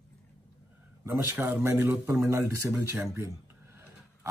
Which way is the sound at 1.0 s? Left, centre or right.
Right.